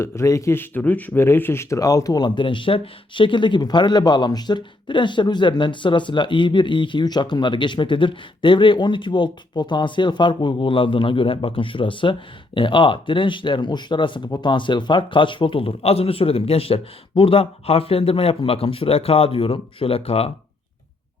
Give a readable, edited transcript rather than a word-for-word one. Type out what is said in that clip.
R2 eşittir 3 ve R3 eşittir 6 olan dirençler şekildeki gibi paralel bağlanmıştır. Dirençler üzerinden sırasıyla I1, I2, I3 akımları geçmektedir. Devreye 12 volt potansiyel fark uygulandığına göre bakın şurası A. Dirençlerin uçları arasındaki potansiyel fark kaç volt olur? Az önce söyledim gençler. Burada harflendirme yapın bakalım. Şuraya K diyorum. Şöyle K.